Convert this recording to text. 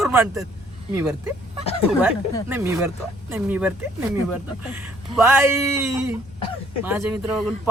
भांडतात, मी भरते, तू भर, नाही मी भरतो, नाही मी भरते, नाही मी भरतो. बाई, माझे मित्र बघून.